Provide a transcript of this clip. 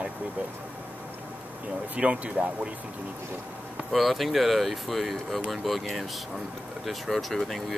But you know, if you don't do that, what do you think you need to do? Well, I think that if we win both games on this road trip, I think we